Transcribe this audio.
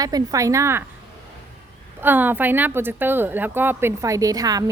เป็นไฟหน้าโปรเจคเตอร์ แล้วก็เป็นไฟ daytime.